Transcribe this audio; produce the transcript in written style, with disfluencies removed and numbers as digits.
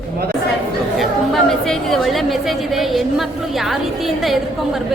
Sir, ತುಂಬ message ಇದೆ, ಒಳ್ಳೆ ಮೆಸೇಜ್ ಇದೆ. ಹೆಣ್ಮಕ್ಳು ಯಾವ ರೀತಿಯಿಂದ ಎದುರ್ಕೊಂಡ್ ಬರ್ಬೇಕು.